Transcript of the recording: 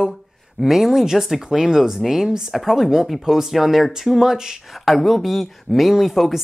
Mainly just to claim those names. I probably won't be posting on there too much. I will be mainly focusing